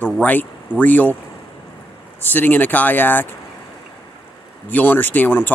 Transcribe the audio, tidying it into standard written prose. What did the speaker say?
The right reel, sitting in a kayak, you'll understand what I'm talking